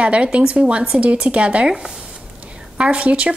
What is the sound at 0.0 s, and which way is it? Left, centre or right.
Speech, right.